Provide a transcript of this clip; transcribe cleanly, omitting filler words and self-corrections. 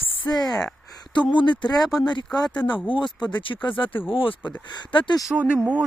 Все. Тому не треба нарікати на Господа чи казати: "Господи, та ти що, не можеш?"